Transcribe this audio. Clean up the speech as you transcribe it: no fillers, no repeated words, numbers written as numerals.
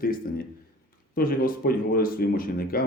Тиснені. Тож і Господь говорить своїм ученикам.